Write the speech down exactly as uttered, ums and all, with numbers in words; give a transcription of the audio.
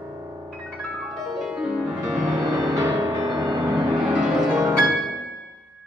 (no speech)